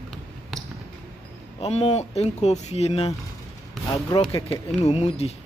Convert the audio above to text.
Wɔnkɔɔ fie na agorɔ kɛkɛ na wɔredi.